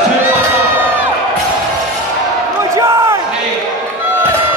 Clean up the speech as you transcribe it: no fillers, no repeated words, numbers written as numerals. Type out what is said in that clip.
Come on, John!